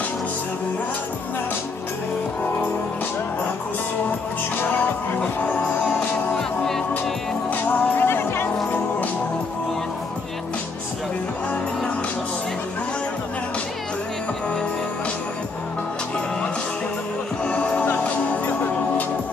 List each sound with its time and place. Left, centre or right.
5.2 s music: left
7.5 s music: left
17.5 s music: centre